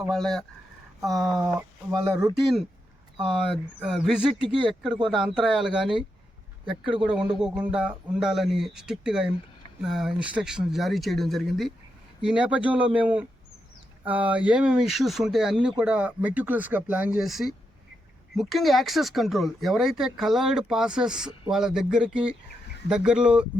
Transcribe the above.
వాళ్ళ రొటీన్ విజిట్కి ఎక్కడ కూడా అంతరాయాలు కానీ ఎక్కడ కూడా ఉండకోకుండా ఉండాలని స్ట్రిక్ట్గా ఇన్స్ట్రక్షన్ జారీ చేయడం జరిగింది. ఈ నేపథ్యంలో మేము ఏమేమి ఇష్యూస్ ఉంటే అన్నీ కూడా మెటిక్యులస్గా ప్లాన్ చేసి, ముఖ్యంగా యాక్సెస్ కంట్రోల్, ఎవరైతే కలర్డ్ పాసెస్ వాళ్ళ దగ్గరలో.